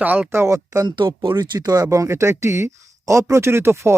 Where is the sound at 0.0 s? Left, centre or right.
Right.